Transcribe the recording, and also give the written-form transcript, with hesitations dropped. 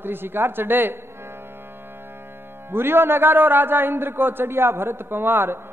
शिकार चढ़े। गुरियो नगारो राजा इंद्र को चढ़िया भरत पंवार।